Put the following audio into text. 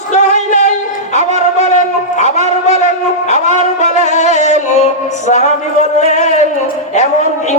হয় নাই। আবার বলেন, আবার বলেন, আবার বলেন। সাহাবী বললেন, এমন।